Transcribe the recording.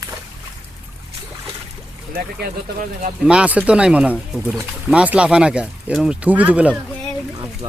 মাছে তো নাই মনে হয় পুকুরে, মাছ লাফা না কে, এরকম থুবি থুবে লাফ।